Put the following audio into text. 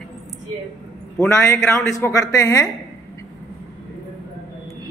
पुनः एक राउंड इसको करते हैं।